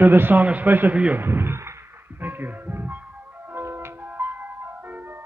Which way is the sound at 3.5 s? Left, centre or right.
Right.